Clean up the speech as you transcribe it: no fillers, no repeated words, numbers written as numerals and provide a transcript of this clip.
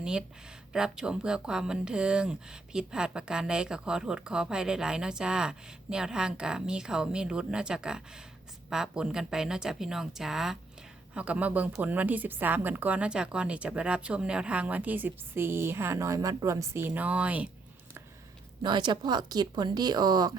นิด รับชมเพื่อความบันเทิง ผิดพลาดประการใดก็ขอโทษขออภัยหลายๆเนาะจ้า แนวทางกะมีเขามีหลุดเนาะจ้ากะ ปะปนกันไปเนาะจ้าพี่น้องจ้า เฮากลับมาเบิ่งผลวันที่ 13 กันก่อนเนาะจ้าก่อนที่จะไปรับชมแนวทางวันที่ 14ฮานอยมัดรวม4น้อย น้อยเฉพาะกิจผลที่ออก